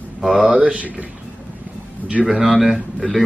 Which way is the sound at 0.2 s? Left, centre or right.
Centre.